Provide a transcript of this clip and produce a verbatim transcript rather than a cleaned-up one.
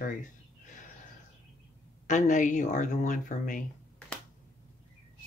Truth. I know you are the one for me.